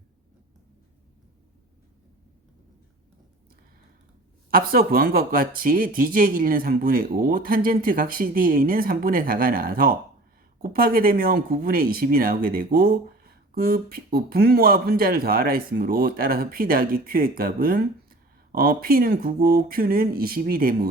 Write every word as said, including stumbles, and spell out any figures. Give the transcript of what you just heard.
앞서 구한 것과 같이 디지의 길이는 삼분의 오, 탄젠트 각 씨디에이는 삼분의 사가 나와서 곱하게 되면 구분의 이십이 나오게 되고 그 P, 분모와 분자를 더하라 했으므로 따라서 P 더하기 Q의 값은 어, P는 구고 Q는 이십이 되므로.